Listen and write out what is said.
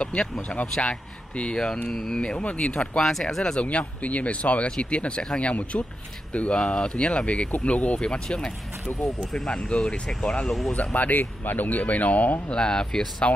Cấp nhất màu trắng ngọc trai. Thì nếu mà nhìn thoạt qua sẽ rất là giống nhau, tuy nhiên về so với các chi tiết nó sẽ khác nhau một chút. Thứ nhất là về cái cụm logo phía mặt trước này, logo của phiên bản G thì sẽ có là logo dạng 3D và đồng nghĩa với nó là phía sau.